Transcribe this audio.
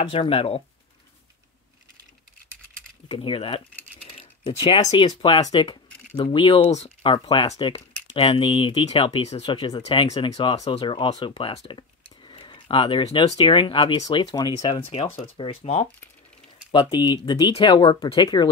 Are metal. You can hear that. The chassis is plastic, the wheels are plastic, and the detail pieces, such as the tanks and exhaust, those are also plastic. There is no steering, obviously. It's 1/87 scale, so it's very small. But the detail work, particularly